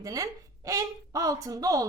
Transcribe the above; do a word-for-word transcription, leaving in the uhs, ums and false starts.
En altında olmalı.